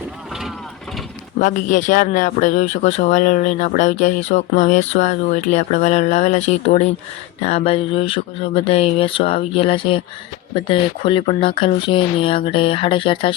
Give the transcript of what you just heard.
વાગી ગયા 4 ને આપણે જોઈ શકો છો વાલોળ લઈને આપણે આવી ગયા છીએ ચોકમાં વેચવા. જો એટલે આપણે વાલોળ લાવેલા છીએ તોડીને. આ બાજુ જોઈ શકો છો બધા વેચવા આવી ગયેલા છે, બધાએ ખોલી પણ નાખેલું છે ને આગળ 4:30 થશે.